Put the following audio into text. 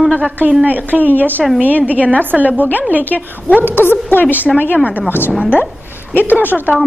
Unaqa qiyin qiyin yashamang degan narsalar bo'lgan, lekin o'tqizib qo'yib ishlamaganman demoqchimanda. И turmush o'rtog'im.